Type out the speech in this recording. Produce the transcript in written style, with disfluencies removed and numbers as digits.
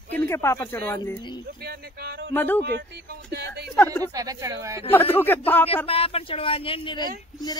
किनके पापर चढ़वाएंगे? मधु के। मधु के पापर। पापर चढ़वाएंगे।